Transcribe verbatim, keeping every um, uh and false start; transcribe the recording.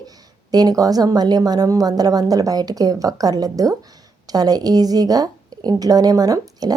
దీనికోసం మళ్ళీ మనం వందల వందలు బయటకు ఇవ్వక్కర్లేదు. చాలా ఈజీగా ఇంట్లోనే మనం ఇలా.